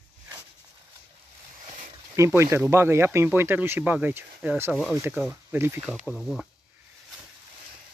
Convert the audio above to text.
Pinpointerul, bagă, ia pinpointerul și bagă aici. Ia, sau, uite că verifică acolo, bă.